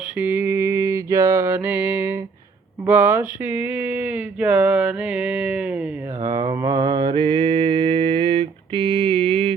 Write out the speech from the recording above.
বাঁশি জানে, বাঁশি জানে আমার একটি।